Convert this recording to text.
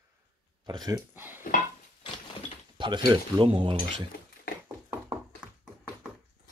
Parece de plomo o algo así.